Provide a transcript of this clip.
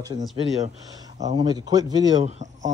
Watching this video. I'm gonna make a quick video